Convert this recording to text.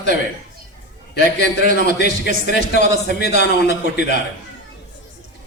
ಯಾಕೆ ಅಂತ ಹೇಳಿ ನಮ್ಮ ದೇಶಕ್ಕೆ ಶ್ರೇಷ್ಠವಾದ ಸಂವಿಧಾನವನ್ನು ಕೊಟ್ಟಿದ್ದಾರೆ.